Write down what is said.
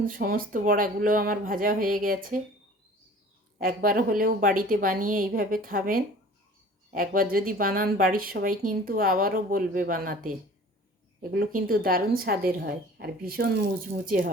সমস্ত বড়াগুলো আমার ভাজা হয়ে গেছে। একবার হলেও বাড়িতে বানিয়ে এইভাবে খাবেন। একবার যদি বানান বাড়ির সবাই কিন্তু আবারও বলবে বানাতে। এগুলো কিন্তু দারুণ স্বাদের হয় আর ভীষণ মুচমুচে হয়।